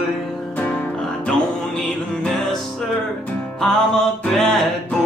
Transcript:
I don't even miss her. I'm a bad boy.